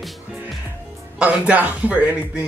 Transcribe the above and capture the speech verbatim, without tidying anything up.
I'm down for anything.